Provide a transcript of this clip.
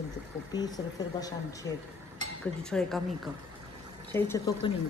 Pentru copii se referă așa încet, căldicioara e cam mică. Și aici tot în.